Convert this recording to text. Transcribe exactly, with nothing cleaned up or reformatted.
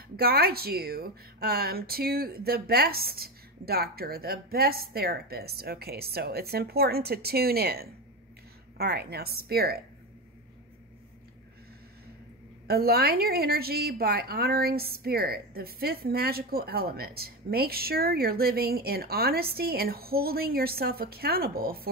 Guide you um, to the best doctor, the best therapist. Okay, so it's important to tune in. All right, now spirit. Align your energy by honoring spirit, the fifth magical element. Make sure you're living in honesty and holding yourself accountable for